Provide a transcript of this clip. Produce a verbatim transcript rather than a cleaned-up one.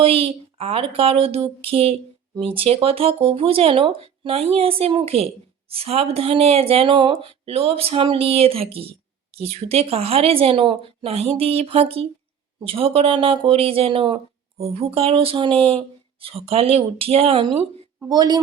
আর কারো দুঃখে, মিছে কথা কভু যেন নাহি আসে মুখে। সাবধানে যেন লোভ সামলিয়ে থাকি, কিছুতে কাহারে যেন নাহি দিই ফাঁকি। ঝগড়া না করি যেন কভু কারো সনে, সকালে উঠিয়া আমি বলি।